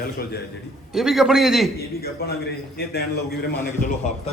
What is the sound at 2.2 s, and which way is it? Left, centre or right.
Speech, left.